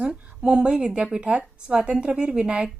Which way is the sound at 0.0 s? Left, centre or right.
Centre.